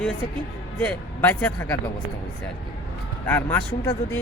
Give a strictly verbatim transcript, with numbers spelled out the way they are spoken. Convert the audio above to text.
হয়েছে কি যে বাইচা থাকার ব্যবস্থা হয়েছে আর কি। আর মাশরুমটা যদি।